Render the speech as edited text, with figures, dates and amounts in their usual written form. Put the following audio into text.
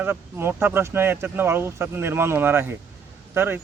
मोठा प्रश्न याच्यातनं वाळू उपसातनं निर्माण होणार आहे. तर.